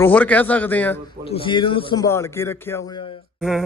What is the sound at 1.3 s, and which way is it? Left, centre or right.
Speech, centre.